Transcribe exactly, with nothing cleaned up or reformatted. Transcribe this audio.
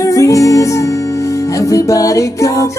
Reason everybody go.